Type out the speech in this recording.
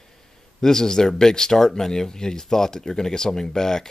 This is their big start menu. You thought that you're going to get something back.